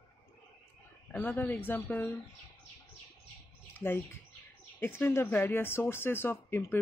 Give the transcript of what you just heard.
Another example, like explain the various sources of